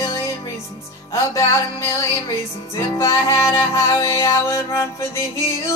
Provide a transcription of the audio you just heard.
Million reasons, about a million reasons. If I had a highway, I would run for the hills.